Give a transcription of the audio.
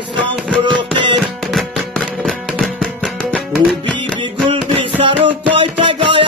فروختید. او بی بی گل بی سر و پای تگای.